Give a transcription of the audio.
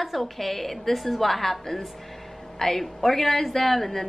That's okay. This is what happens. I organize them and then